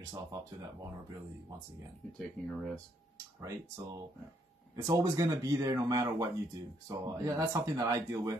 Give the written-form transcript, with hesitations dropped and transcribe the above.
Yourself up to that vulnerability once again. You're taking a risk. Right? So it's always going to be there no matter what you do. So yeah, that's something that I deal with.